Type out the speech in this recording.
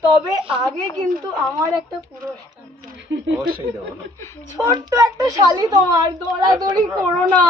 তবে আগে কিন্তু আমার একটা পুরস্কার চাই। অবশ্যই দেবো। ছোট্ট একটা শালি তোমার, দৌড়াদৌড়ি করো না।